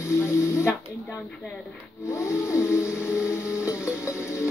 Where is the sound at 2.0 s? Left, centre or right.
Left.